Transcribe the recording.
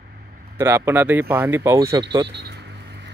तर आपण आता ही पाहणी पाहू शकतो.